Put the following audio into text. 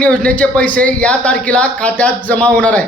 योजनेचे पैसे या तारखेला खात्यात जमा होणार आहे.